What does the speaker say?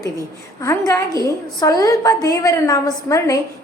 ಹಾಗಾಗಿ ಸ್ವಲ್ಪ ದೇವರ ನಾಮಸ್ಮರಣೆ.